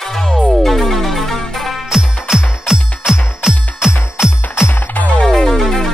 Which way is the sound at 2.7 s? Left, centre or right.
Centre.